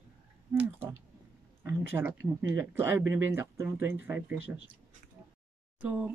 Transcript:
Ako. Ang sarap mo. Ito ay binibenta ko ito ng 25 pesos. Ito.